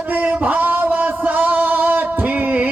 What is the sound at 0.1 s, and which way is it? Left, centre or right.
Music, right.